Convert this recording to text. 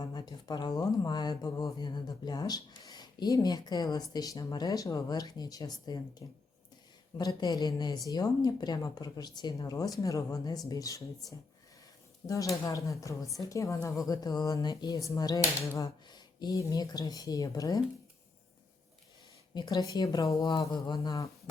Напівпоролон, має бавовняний дубляж і м'яке еластичне мережево верхньої частинки. Бретелі незйомні, прямо пропорційно розміру вони збільшуються. Дуже гарні трусики, вона виготовлена із мережева і мікрофібри. Мікрофібра у Ави, вона